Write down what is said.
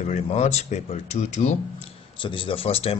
Very much, paper 2-2. So this is the first time.